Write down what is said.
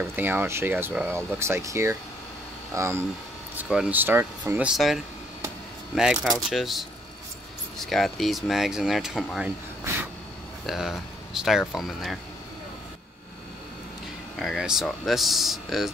Everything out, show you guys what it all looks like here. Let's go ahead and start from this side. Mag pouches. It's got these mags in there, don't mind the styrofoam in there. Alright guys, so this is